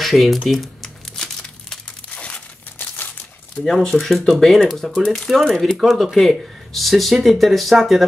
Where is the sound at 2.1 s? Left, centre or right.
Left.